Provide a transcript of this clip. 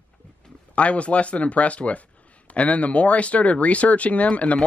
I was less than impressed with. And then the more I started researching them and the more